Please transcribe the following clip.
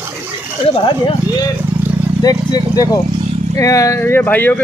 अरे भरा गया, देखो ये भाइयों के।